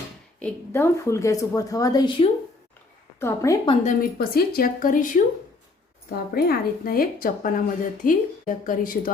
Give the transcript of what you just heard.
એકદમ ફૂલ ગેસ ઉપર થવા દઈશું. તો આપણે 15 મિનિટ પછી ચેક કરીશું. તો આપણે આ રીતના એક ચપ્પાના મદદથી ચેક કરીશું. તો.